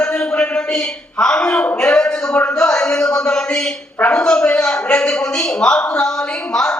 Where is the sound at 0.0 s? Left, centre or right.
Centre.